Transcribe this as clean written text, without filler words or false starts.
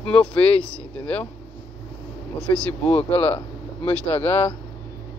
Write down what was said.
Meu Face, entendeu? Meu Facebook, olha lá. Meu Instagram.